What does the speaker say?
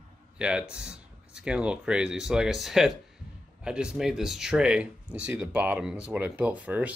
Yeah, it's getting a little crazy. So like I said, I just made this tray. You see the bottom is what I built first.